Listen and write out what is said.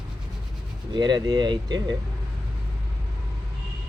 వేరేది అయితే.